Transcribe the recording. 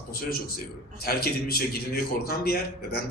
Atmosferi çok seviyorum. Terk edilmiş ve girilmeye korkan bir yer ve ben